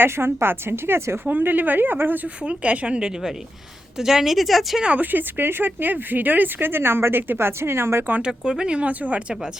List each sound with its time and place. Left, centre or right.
0.0 s speech: right
1.2 s speech: right
2.4 s speech: right
3.9 s speech: centre
4.9 s speech: right
8.3 s speech: centre